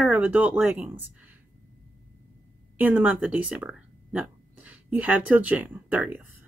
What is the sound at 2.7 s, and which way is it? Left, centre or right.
Speech, centre.